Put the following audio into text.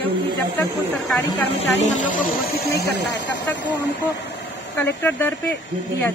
क्योंकि जब तक वो सरकारी कर्मचारी हम लोग को घोषित नहीं करता है तब तक वो हमको कलेक्टर दर पे दिया।